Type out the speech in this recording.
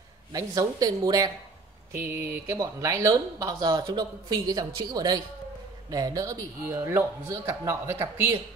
Đánh dấu tên model. Thì cái bọn lái lớn bao giờ chúng nó cũng phi cái dòng chữ vào đây để đỡ bị lộn giữa cặp nọ với cặp kia.